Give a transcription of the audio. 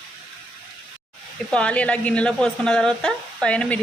ఈ పాలు ఇలా గిన్నెలో పోసుకున్న తర్వాత పైన.